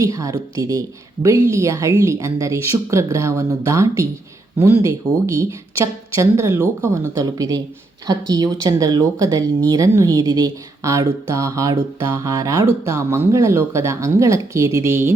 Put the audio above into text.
ಹಾರುತ್ತಿದೆ. ಬೆಳ್ಳಿಯ ಹಳ್ಳಿ ಅಂದರೆ ಶುಕ್ರಗ್ರಹವನ್ನು ದಾಟಿ ಮುಂದೆ ಹೋಗಿ ಚಂದ್ರಲೋಕವನ್ನು ತಲುಪಿದೆ. ಹಕ್ಕಿಯು ಚಂದ್ರಲೋಕದಲ್ಲಿ ನೀರನ್ನು ಹೀರಿದೆ. ಆಡುತ್ತಾ ಹಾಡುತ್ತಾ ಹಾರಾಡುತ್ತಾ ಮಂಗಳಲೋಕದ ಅಂಗಳಕ್ಕೇರಿದೆ.